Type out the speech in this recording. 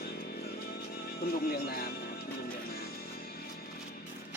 คุณลุงเลียงน้ำนะครับคุณลุงเลียงน้ำ